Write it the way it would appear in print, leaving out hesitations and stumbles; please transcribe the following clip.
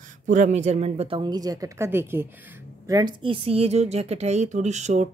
पूरा मेजरमेंट बताऊंगी जैकेट का। देखिए फ्रेंड्स, इस ये जो जैकेट है ये थोड़ी शॉर्ट।